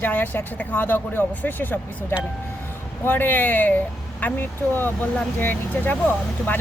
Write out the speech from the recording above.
যায় আসে, একসাথে খাওয়া দাওয়া করি, অবশ্যই সে সব কিছু জানে। পরে আমি একটু বললাম যে নিচে যাব, আমি একটু।